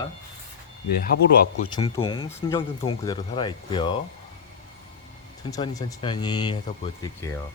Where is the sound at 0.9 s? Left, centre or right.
Left.